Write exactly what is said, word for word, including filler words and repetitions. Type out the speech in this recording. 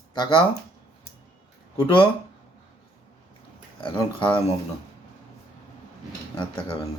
তাকাও কুটো, এখন খাওয়া মগ্ন, আর তাকাবে না।